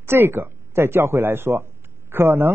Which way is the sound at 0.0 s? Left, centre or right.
Right.